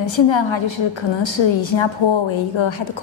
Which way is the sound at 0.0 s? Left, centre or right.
Left.